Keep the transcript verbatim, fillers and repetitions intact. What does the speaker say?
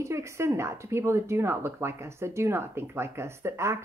To extend that to people that do not look like us, that do not think like us, that act